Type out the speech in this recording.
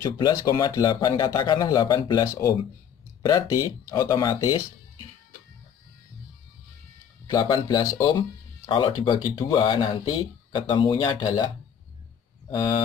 17,8, katakanlah 18 ohm. Berarti otomatis 18 ohm kalau dibagi dua nanti ketemunya adalah